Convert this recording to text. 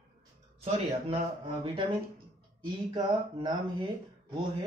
Sorry, अपना vitamin E का नाम है वो है।